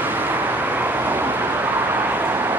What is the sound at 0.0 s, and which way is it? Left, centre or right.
Vehicle, right.